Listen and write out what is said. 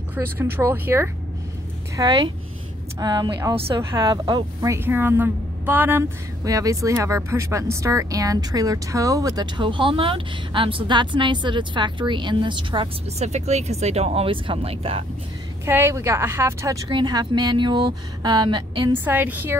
Cruise control here. Okay. We also have, oh, right here on the bottom, we obviously have our push button start and trailer tow with the TowHaul mode. So that's nice that it's factory in this truck specifically because they don't always come like that. Okay, we got a half touchscreen, half manual inside here.